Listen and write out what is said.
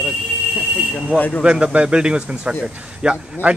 When the building was constructed. Yeah. And